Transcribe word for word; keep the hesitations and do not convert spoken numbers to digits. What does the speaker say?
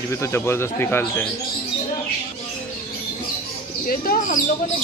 भी तो ज़बरदस्त निकालते हैं। ये तो हम लोगों ने।